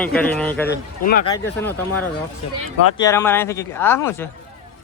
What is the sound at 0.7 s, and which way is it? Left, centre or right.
Speech, left.